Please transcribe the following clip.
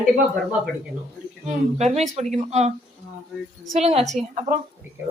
கண்டிப்பா பர்மா படிக்கணும். பர்மீஸ் படிக்கணும். சொல்லுங்க ஆச்சி, அப்புறம்? படிக்கணும்.